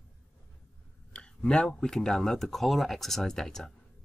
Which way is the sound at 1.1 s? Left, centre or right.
Centre.